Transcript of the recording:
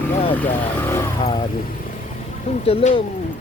น่าจะผ่าน เพิ่งจะเริ่ม